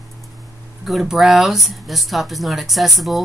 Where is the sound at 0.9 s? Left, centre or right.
Centre.